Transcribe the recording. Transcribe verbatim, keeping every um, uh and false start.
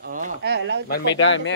เออเรา มันไม่ได้แม่